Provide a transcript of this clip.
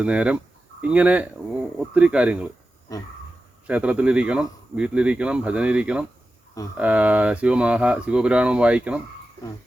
നേരം, ഇങ്ങനെ ഒത്തിരി കാര്യങ്ങൾ. ക്ഷേത്രത്തിലിരിക്കണം, വീട്ടിലിരിക്കണം, ഭജനയിരിക്കണം, ശിവപുരാണം വായിക്കണം.